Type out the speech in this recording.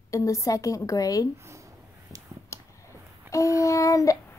In the second grade. And